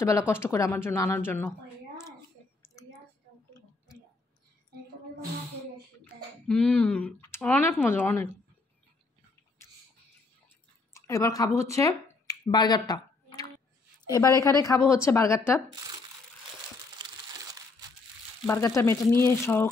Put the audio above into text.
বেলা কষ্ট করে আমার জন্য আনার জন্য। অনেক মজা, অনেক। এবার খাবো হচ্ছে বার্গারটা। এবার এখানে খাবো হচ্ছে বার্গারটা। বার্গারটা আমি এটা নিয়ে সহ।